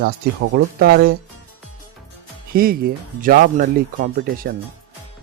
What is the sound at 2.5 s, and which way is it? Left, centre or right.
Speech, right.